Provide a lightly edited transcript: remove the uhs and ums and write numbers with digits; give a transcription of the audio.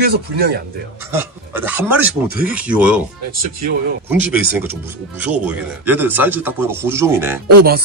그래서 분양이 안 돼요. 아, 근데 한 마리씩 보면 되게 귀여워요. 네, 진짜 귀여워요. 군집에 있으니까 좀 무서워 보이긴 해. 얘들 사이즈 딱 보니까 호주종이네.